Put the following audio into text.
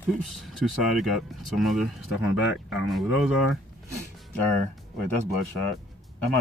Oops, two-sided, got some other stuff on the back. I don't know who those are. Or, wait, that's Bloodshot. That might